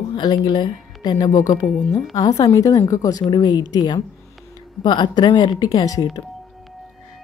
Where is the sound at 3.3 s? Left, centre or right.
Left.